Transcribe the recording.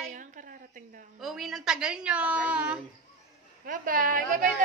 Ayan, kararating lang. Uwi ng tagal nyo. Bye-bye. Bye-bye.